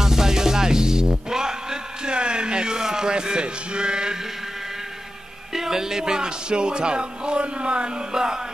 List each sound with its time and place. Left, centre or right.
0.0 s music: centre
5.5 s music: centre